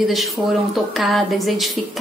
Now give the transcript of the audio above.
Vidas foram tocadas, edificadas.